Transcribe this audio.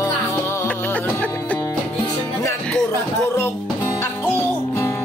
Nagkurog-kurog aku.